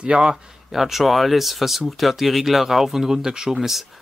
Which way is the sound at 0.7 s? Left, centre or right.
Centre.